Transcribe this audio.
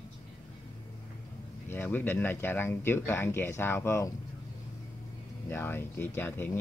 Vậy là quyết định là chà răng trước rồi ăn chè sau phải không? Rồi chị chào Thiện.